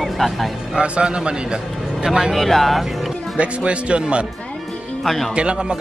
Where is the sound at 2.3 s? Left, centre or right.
Centre.